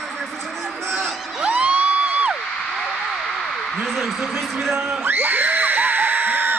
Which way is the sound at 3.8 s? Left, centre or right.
Centre.